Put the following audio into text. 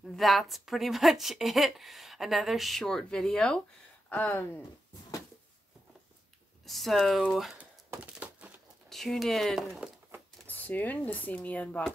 That's pretty much it. Another short video. So tune in soon to see me unbox.